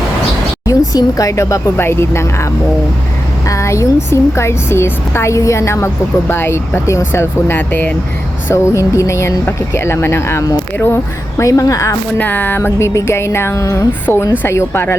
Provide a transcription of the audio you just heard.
Yung SIM card daw ba provided ng amo? Yung SIM card, sis, tayo yan ang magpo-provide, pati yung cellphone natin. So, hindi na yan pakikialaman ng amo. Pero may mga amo na magbibigay ng phone sa'yo para